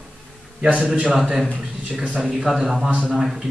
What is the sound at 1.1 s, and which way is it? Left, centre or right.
Speech, centre.